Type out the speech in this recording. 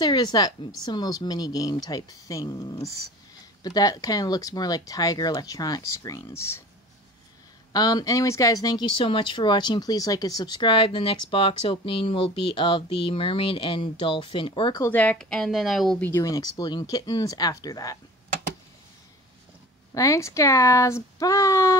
There is that some of those mini game type things, but that kind of looks more like Tiger Electronic screens. Anyways, guys, thank you so much for watching. Please like and subscribe. The next box opening will be of the Mermaid and Dolphin Oracle deck, and then I will be doing Exploding Kittens after that. Thanks, guys. Bye!